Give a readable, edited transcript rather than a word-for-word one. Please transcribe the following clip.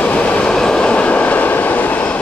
(no speech)